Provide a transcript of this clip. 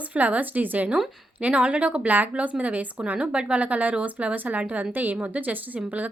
Flowers design. నేను already ఒక black blouse మీద వేసుకున్నాను. బట్ వాళ్ళకి అలా రోజ్ ఫ్లవర్స్ అలాంటివంతా ఏమొద్దు, జస్ట్ సింపుల్గా.